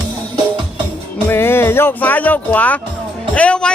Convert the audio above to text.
นี่โยกซ้ายโยกขวา เอวไป